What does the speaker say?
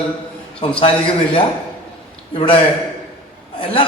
സംസാരിക്കുന്നില്ല. ഇവിടെ എല്ലാ.